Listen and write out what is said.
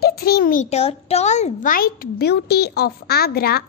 23-meter tall white beauty of Agra.